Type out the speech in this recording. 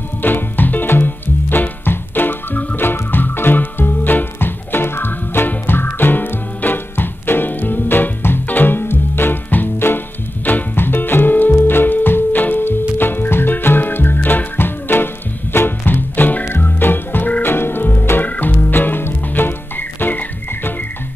(no speech)